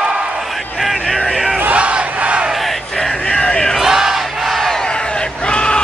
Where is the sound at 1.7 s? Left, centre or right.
Right.